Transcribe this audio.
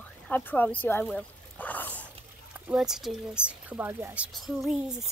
I promise you I will. Let's do this. Come on, guys. Please.